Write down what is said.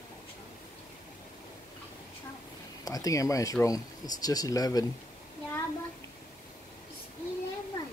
I think Emma is wrong. It's just 11. Yeah, but it's 11.